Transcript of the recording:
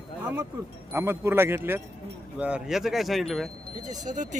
अहमदपूर. अहमदपूरला घेतल्यात. बरं, याचं काय सांगितलं भाई? याचे 37.